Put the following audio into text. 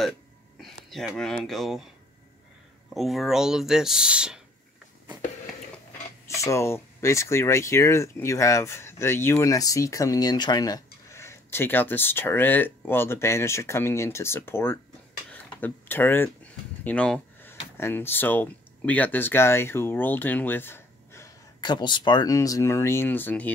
But yeah, we're gonna go over all of this. So basically right here you have the UNSC coming in trying to take out this turret while the Banished are coming in to support the turret, you know. And so we got this guy who rolled in with a couple Spartans and Marines, and he